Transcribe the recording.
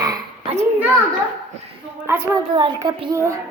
Ne oldu? Açmadılar kapıyı.